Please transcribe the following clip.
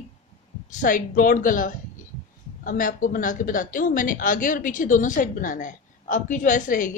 Side broad गला है ये। अब मैं आपको बना के बताती हूँ। मैंने आगे और पीछे दोनों साइड बनाना है, आपकी चॉइस रहेगी।